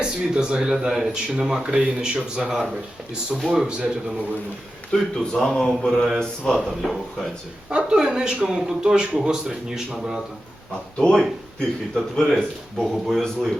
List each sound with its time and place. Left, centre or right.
0.0 s speech: centre
3.4 s speech: centre
3.7 s speech: centre
4.9 s speech: centre
7.7 s speech: right
11.0 s speech: centre
11.9 s speech: centre